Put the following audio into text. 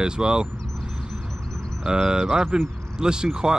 As well. I've been listening quite